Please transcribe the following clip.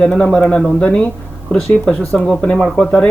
ಜನನ ಮರಣ ನೋಂದಣಿ, ಕೃಷಿ ಪಶುಸಂಗೋಪನೆ ಮಾಡ್ಕೊಳ್ತಾರೆ.